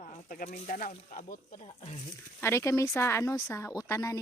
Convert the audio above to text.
Ang taga Mindanao nakaabot pa da. Ari kami sa ano, sa utanan ni.